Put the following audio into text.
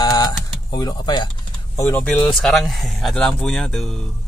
Mobil apa ya? Mobil-mobil sekarang ada lampunya tuh.